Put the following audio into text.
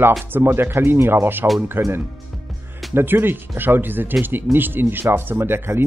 Schlafzimmer der Kaliningrader schauen können. Natürlich schaut diese Technik nicht in die Schlafzimmer der